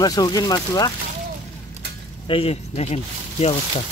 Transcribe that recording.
শৌখিন মাছুয়া, এই যে দেখেন কি অবস্থা।